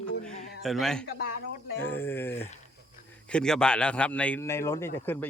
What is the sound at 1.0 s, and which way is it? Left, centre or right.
Speech, left.